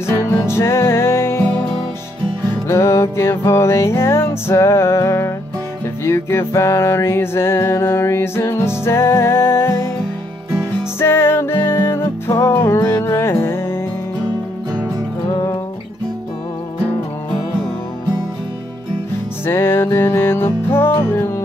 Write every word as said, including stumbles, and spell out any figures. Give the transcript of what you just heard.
To change, looking for the answer. If you could find a reason, a reason to stay, stand in the pouring rain. Oh, oh, oh. Standing in the pouring